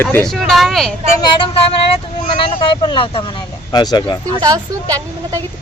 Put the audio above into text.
Received आहे ते. Madam काय म्हणाले, तुम्ही मनानं काय पण लावता म्हणाले. असं का? रिसिव्ड असून त्यांनी म्हणत आहे की.